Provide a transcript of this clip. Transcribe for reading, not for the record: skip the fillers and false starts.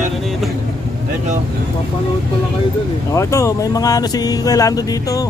Ito. Papanood pala kayo dun eh. Oh, ito, may mga ano si Kuya Lando dito.